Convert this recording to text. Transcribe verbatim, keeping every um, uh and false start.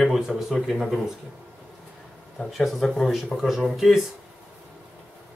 Требуются высокие нагрузки. Так, сейчас я закрою, еще покажу вам кейс.